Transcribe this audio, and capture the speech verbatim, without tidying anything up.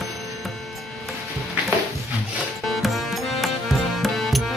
(no speech)